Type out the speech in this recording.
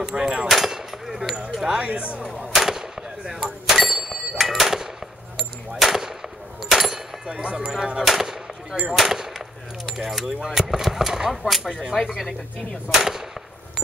Right now. Guys. Husband, wife. I'll tell you something right now, and I really want you to hear me. Okay, I really want to. At one point, but your slides are going to continue. So.